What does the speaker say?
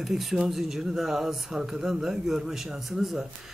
Enfeksiyon zincirini daha az halkadan da görme şansınız var.